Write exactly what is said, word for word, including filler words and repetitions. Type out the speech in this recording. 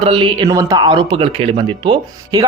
ಅದರಲ್ಲಿ ಎನ್ನುವಂತ ಆರೋಪಗಳು ಕೇಳಿ ಬಂದಿತ್ತು. ಹೀಗಾಗಿ.